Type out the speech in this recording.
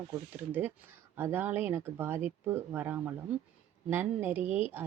கொடுத்திருந்து அதால் எனக்கு பாதிப்பு வராமலும் நன்னெறியை.